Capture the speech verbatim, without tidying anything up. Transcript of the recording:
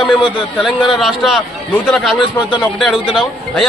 మేము తెలంగాణ రాష్ట్ర నూతన కాంగ్రెస్ ప్రభుత్వాన్ని ఒకటే అడుగుతున్నాం. అయ్యా.